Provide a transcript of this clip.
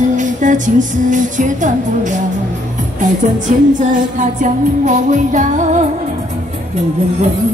的情丝却断不了，百转千折它将我围绕。有人问。